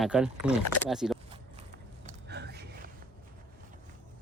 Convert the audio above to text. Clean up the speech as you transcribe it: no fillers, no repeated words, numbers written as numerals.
ก่อนนี่ว่าสิ